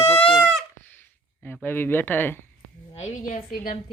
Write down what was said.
પકોડી. ભાઈ બેઠા હે. આવી ગયા છે ગામથી.